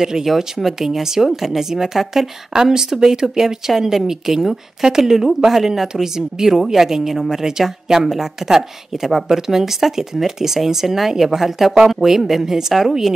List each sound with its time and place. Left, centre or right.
0.0 s speech: centre